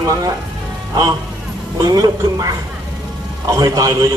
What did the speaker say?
มาละเอา มึงลุกขึ้นมา เอาให้ตายเลย